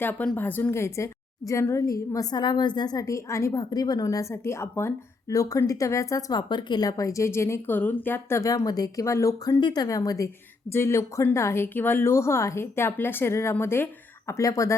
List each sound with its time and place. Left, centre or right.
0.0 s speech: left
0.7 s a woman's voice: left
1.7 s a woman's voice: left
3.5 s a woman's voice: left
5.3 s speech: left
7.3 s a woman's voice: left
7.7 s speech: left
8.4 s speech: left
10.7 s speech: left
11.5 s a woman's voice: left
14.3 s a woman's voice: left